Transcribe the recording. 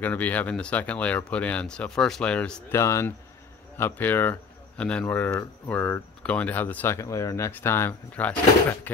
Going to be having the second layer put in. So first layer is done up here, and then we're going to have the second layer next time. Try to step back.